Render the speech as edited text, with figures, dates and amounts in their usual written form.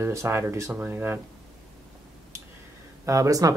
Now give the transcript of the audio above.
To the side or do something like that. But it's not.